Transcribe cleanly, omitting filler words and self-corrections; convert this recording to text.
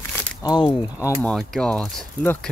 Oh my God, look